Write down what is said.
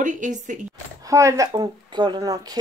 What it is that you... Highlight, oh God, and I keep.